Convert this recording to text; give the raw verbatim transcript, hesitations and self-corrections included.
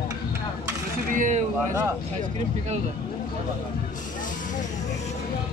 वैसे भी ये आइसक्रीम पिघल रहा है।